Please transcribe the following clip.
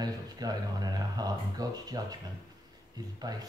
Knows what's going on in our heart, and God's judgment is based